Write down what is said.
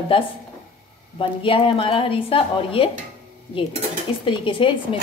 10 बन गया है हमारा हरीसा। और ये इस तरीके से इसमें।